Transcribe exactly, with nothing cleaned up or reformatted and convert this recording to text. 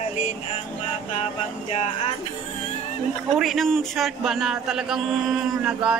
Alin ang matabang dyan? Uri ng shark ba na talagang nag